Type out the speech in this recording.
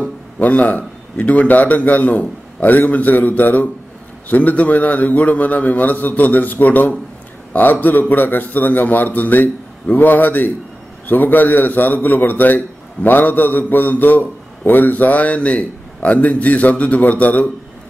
వలన ఇటువంటి ఆటంకాలను అధిగమించగలుగుతారు. సున్నితమైన నిగూఢమైన మీ మనస్తత్వం తెలుసుకోవడం ఆప్తులకు కూడా కష్టతరంగా మారుతుంది. వివాహాది శుభకార్యాలు సానుకూల పడతాయి. మానవతా దృక్పథంతో ఒకరికి సహాయాన్ని అందించి సంతృప్తి పడతారు.